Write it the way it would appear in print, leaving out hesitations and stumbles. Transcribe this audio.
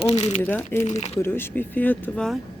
11 lira 50 kuruş bir fiyatı var.